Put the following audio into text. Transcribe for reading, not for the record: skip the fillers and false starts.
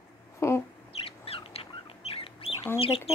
Hi, the